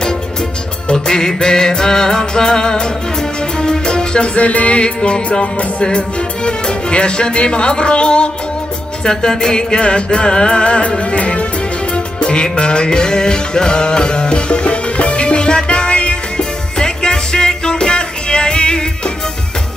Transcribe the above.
אותי באהבה. עכשיו זה לי כל כך חסר, כי השנים עברו, קצת אני גדלתי, אמא יקרה. כי בלעדייך זה קשה כל כך יאיר.